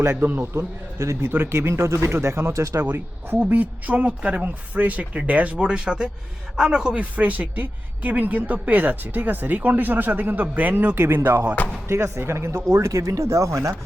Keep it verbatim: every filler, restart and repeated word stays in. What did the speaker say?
একদম নতুন। যদি ভিতরে কেবিনটাও যদি একটু দেখানোর চেষ্টা করি, খুবই চমৎকার এবং ফ্রেশ একটি ড্যাশবোর্ডের সাথে আমরা খুবই ফ্রেশ একটি কেবিন কিন্তু পেয়ে যাচ্ছি, ঠিক আছে? রিকন্ডিশনের সাথে কিন্তু brand new cabin দেওয়া হয়, ঠিক আছে? এখানে কিন্তু ওল্ড কেবিনটা দেওয়া হয় না।